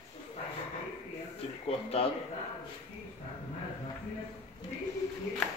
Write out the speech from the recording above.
Tudo cortado.